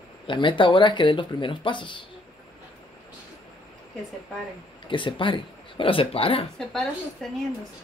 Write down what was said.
La meta ahora es que dé los primeros pasos. Que se pare. Que se pare. Bueno, se para. Se para sosteniéndose.